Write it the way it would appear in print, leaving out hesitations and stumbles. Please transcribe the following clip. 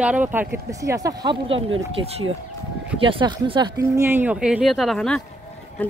Araba park etmesi yasak. Ha buradan dönüp geçiyor. Yasak mısak dinleyen yok. Ehliyet alahana. Yani.